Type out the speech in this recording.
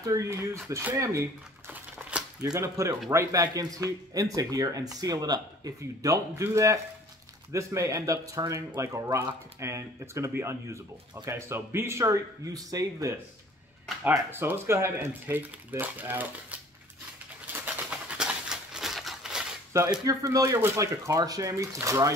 After you use the chamois, you're going to put it right back into here and seal it up. If you don't do that, this may end up turning like a rock and it's going to be unusable. Okay, so be sure you save this. All right, so let's go ahead and take this out. So if you're familiar with like a car chamois to dry